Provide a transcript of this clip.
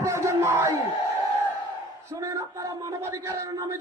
প্রয়োজন নাই। শুনেন, আপনারা মানবাধিকারের নামে।